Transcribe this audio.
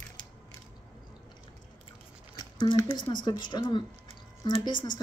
Написано с